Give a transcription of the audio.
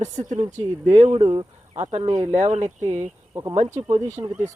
పరిస్థితి నుంచి దేవుడు అతన్ని లేవనెత్తి ఒక మంచి పొజిషన్కి.